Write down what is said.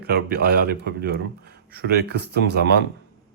Tekrar bir ayar yapabiliyorum. Şurayı kıstığım zaman.